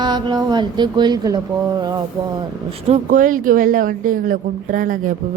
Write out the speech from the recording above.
நாங்களும் வந்துட்டு கோயிலுக்குள்ளே போக ஆரம்பிச்சிட்டோம். கோயிலுக்கு வெளில வந்துட்டு எங்களை கும்பிட்றா நாங்கள் எப்போவுமே.